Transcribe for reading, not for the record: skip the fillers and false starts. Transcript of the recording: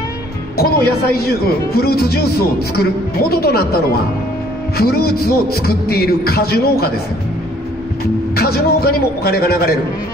この野菜ジュース、フルーツジュースを作る元となったのは、フルーツを作っている果樹農家です。果樹農家にもお金が流れる。